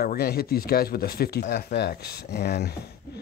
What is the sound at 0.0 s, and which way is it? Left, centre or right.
Speech, left.